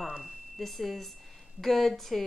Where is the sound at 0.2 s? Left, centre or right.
Centre.